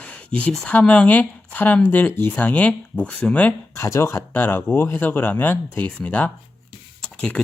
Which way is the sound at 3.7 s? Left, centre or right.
Left.